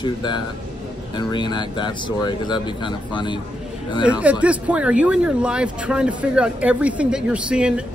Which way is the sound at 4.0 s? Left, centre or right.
Centre.